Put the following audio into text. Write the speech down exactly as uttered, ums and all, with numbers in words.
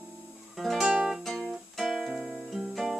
(no speech)